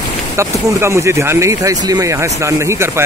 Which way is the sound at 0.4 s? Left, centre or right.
Centre.